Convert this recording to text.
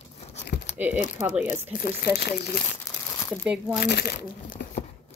It probably is, because especially the big ones.